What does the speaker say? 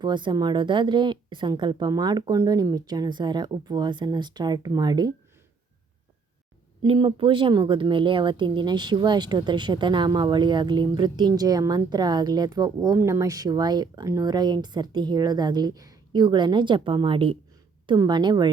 ಉಪವಾಸ ಮಾಡೋದಾದರೆ ಸಂಕಲ್ಪ ಮಾಡಿಕೊಂಡು ನಿಮ್ಮ ಇಚ್ಛಾನುಸಾರ ಉಪವಾಸನ ಸ್ಟಾರ್ಟ್ ಮಾಡಿ. ನಿಮ್ಮ ಪೂಜೆ ಮುಗಿದ ಮೇಲೆ ಅವತ್ತಿನ ದಿನ ಶಿವ ಅಷ್ಟೋತ್ತರ ಶತನಾಮಾವಳಿ ಆಗಲಿ, ಮೃತ್ಯುಂಜಯ ಮಂತ್ರ ಆಗಲಿ, ಅಥವಾ ಓಂ ನಮಃ ಶಿವಾಯ 108 ಸರ್ತಿ ಹೇಳೋದಾಗಲಿ, ಇವುಗಳನ್ನು ಜಪ ಮಾಡಿ, ತುಂಬಾ ಒಳ್ಳೆಯದು.